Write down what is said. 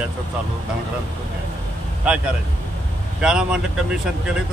द्यायचं चालू, धनगरांचं द्यायचं, काय करायचं? त्यांना म्हणलं कमिशन केलं.